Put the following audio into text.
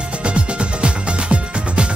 (no speech)